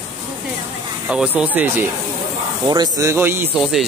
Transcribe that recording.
あ、これソーセージ。これすごいいいソーセージ。